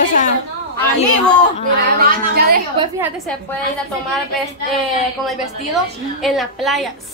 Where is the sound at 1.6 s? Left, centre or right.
Right.